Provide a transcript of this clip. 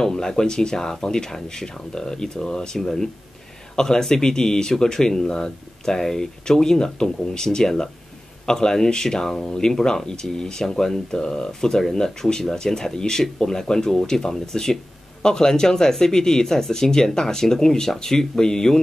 我们来关心一下房地产市场的一则新闻。奥克兰 CBD Sugar Tree 呢，在周一呢动工兴建了。奥克兰市长林布让以及相关的负责人呢出席了剪彩的仪式。我们来关注这方面的资讯。奥克兰将在 CBD 再次兴建大型的公寓小区，位于。